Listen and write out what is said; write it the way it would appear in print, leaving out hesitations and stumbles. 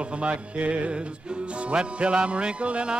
For my kids, sweat till I'm wrinkled and I.